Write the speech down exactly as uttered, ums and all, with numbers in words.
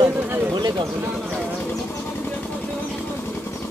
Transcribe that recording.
বলে দাও।